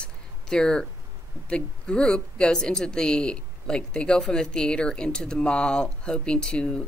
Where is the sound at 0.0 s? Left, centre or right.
Centre.